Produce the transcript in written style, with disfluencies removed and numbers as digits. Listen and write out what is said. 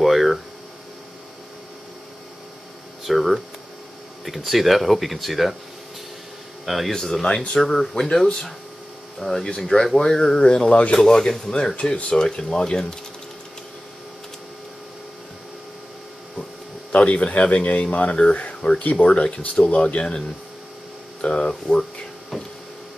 DriveWire server. If you can see that, I hope you can see that. Uses a 9 server Windows using DriveWire and allows you to log in from there too. So I can log in without even having a monitor or a keyboard. I can still log in and work.